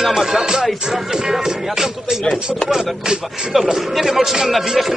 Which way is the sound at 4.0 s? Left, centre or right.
Centre.